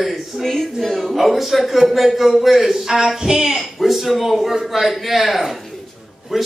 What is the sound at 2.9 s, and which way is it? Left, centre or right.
Speech, centre.